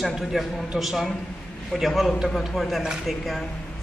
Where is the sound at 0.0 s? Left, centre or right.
Centre.